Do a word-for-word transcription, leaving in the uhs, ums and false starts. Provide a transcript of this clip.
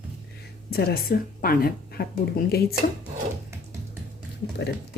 जरासं पाण्यात हात बुडवून घ्यायचं, परत.